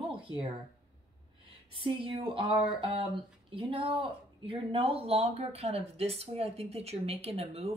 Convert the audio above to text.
Here. See, you are, you know, you're no longer kind of this way. I think that you're making a move.